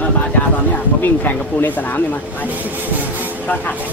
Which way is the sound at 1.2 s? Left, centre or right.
Left.